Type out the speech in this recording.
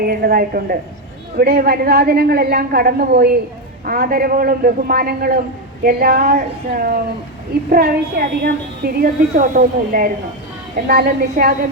ചെയ്യേണ്ടതായിട്ടുണ്ട്. ഇവിടെ വനിതാ ദിനങ്ങളെല്ലാം കടന്നുപോയി. ആദരവുകളും ബഹുമാനങ്ങളും എല്ലാ ഇപ്രാവശ്യം അധികം തിരികത്തിച്ചോട്ടമൊന്നും ഇല്ലായിരുന്നു. എന്നാലും നിശാഗന്ധി.